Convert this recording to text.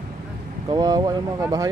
Kawawa yung mga kabahayan.